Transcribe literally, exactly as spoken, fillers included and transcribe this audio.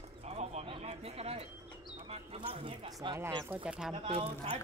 ศาลาก็จะทำเป็น